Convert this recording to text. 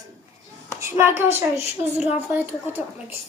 Şimdi arkadaşlar, şu zürafaya tokat atmak istiyorum.